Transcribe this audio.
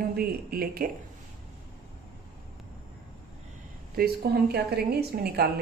भी लेके तो इसको हम क्या करेंगे, इसमें निकाल लेंगे।